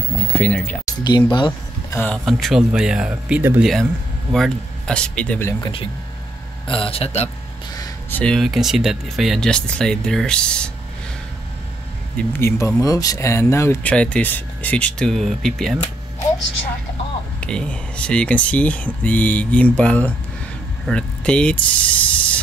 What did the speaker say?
The trainer jack. Gimbal controlled via PWM, wired as PWM config setup. So you can see that if I adjust the sliders, the gimbal moves. And now we try to switch to PPM. Track on. Okay, so you can see the gimbal rotates.